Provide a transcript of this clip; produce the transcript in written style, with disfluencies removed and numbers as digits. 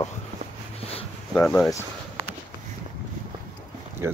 It's not nice. You guys.